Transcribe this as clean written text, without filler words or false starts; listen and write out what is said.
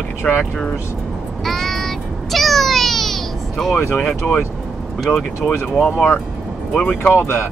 Look at tractors. Toys. Toys, and we have toys. We go look at toys at Walmart. What do we call that?